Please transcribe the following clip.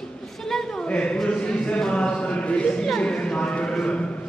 Evet, burası ise manastırın eski yemekhane bölümü.